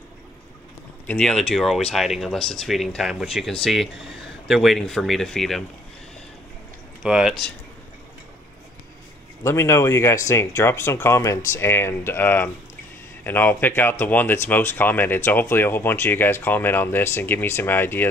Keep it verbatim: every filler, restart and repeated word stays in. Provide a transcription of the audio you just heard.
And the other two are always hiding unless it's feeding time, which you can see they're waiting for me to feed them. But let me know what you guys think. Drop some comments, and um, and I'll pick out the one that's most commented. So hopefully a whole bunch of you guys comment on this and give me some ideas.